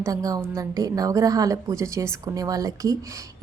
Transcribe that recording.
ఉందంటే నవగ్రహాల పూజ చేసుకునే వాళ్ళకి.